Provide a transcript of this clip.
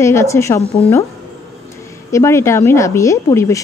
হয়ে গেছে সম্পূর্ণ। এবার এটা আমি নাবিয়ে পরিবেশন।